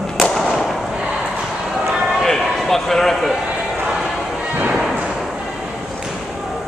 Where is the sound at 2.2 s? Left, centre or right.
Centre.